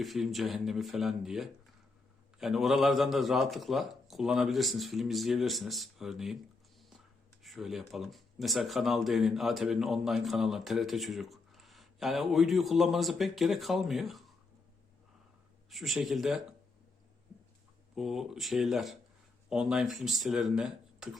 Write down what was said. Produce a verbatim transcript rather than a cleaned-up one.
Film Cehennemi falan diye. Yani oralardan da rahatlıkla kullanabilirsiniz. Film izleyebilirsiniz örneğin. Şöyle yapalım. Mesela Kanal D'nin, A T V'nin online kanalına, T R T Çocuk. Yani uyduyu kullanmanıza pek gerek kalmıyor. Şu şekilde bu şeyler, online film sitelerine tıklayıp.